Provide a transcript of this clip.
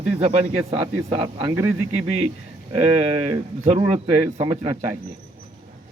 ज़बान के साथ ही साथ अंग्रेज़ी की भी ज़रूरत समझना चाहिए।